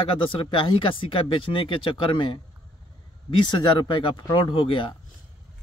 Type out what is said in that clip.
का 10 रुपया ही का सिक्का बेचने के चक्कर में 20,000 रुपये का फ्रॉड हो गया।